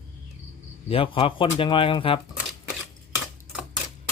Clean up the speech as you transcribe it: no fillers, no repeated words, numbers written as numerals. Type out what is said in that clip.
เดี๋ยวขอคนจังหน่อยกันครับ